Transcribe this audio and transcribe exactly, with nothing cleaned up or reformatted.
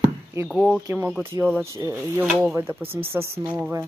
Иголки могут елоч, еловые, допустим, сосновые.